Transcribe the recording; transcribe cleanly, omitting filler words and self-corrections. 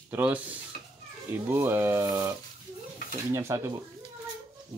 Terus Ibu, saya pinjam satu, Bu.